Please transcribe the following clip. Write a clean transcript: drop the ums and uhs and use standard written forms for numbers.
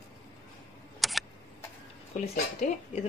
புளி சேர்த்துட்டு இதில்.